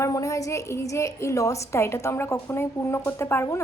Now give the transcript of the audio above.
আমার মনে হয় যে এই লসটা, এটা তো আমরা কখনোই পূর্ণ করতে পারবো না।